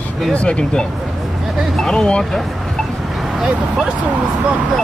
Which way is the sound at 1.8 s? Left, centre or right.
Centre.